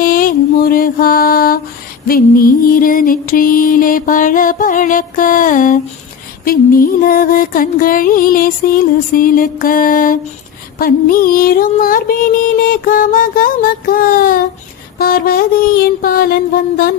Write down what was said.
முருகா. வெந்நீரு நெற்றியிலே பழ பழக்க, வெண்ணிலவு கண்களிலே சிலு சிலுக்க, பன்னீரும் மார்பினிலே கமகமக்க, பார்வதியின் பாலன் வந்தான்.